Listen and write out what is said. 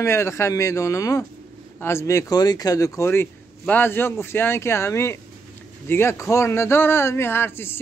Намеояд, хай медонаму аз бекорӣ кадукорӣ. Баъзеҳо гуфтаанд, ки ҳамин дигар кор надорад, ҳамин ҳарчи.